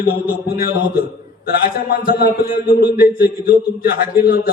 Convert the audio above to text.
होतं, पुण्याला होतं. तर अशा माणसाला आपल्याला निवडून द्यायचं की जो तुमच्या हाकेला.